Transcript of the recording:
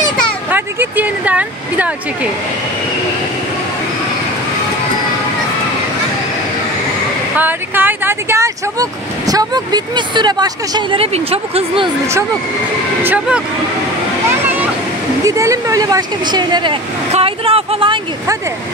Hadi git yeniden bir daha çekeyim. Harikaydı. Hadi gel çabuk. Çabuk, bitmiş süre, başka şeylere bin. Çabuk, hızlı hızlı, çabuk. Çabuk. Gidelim böyle başka bir şeylere. Kaydırağa falan git hadi.